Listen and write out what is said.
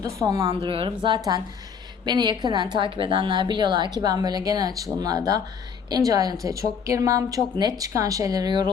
Sonlandırıyorum. Zaten beni yakından takip edenler biliyorlar ki ben böyle genel açılımlarda ince ayrıntıya çok girmem. Çok net çıkan şeyleri yorum.